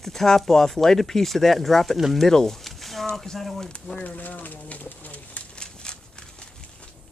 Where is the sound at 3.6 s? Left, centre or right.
Centre.